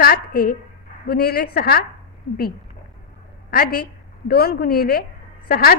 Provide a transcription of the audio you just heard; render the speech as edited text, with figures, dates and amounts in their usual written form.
7a गुणिले 6b अधिक 2 गुणिले 6.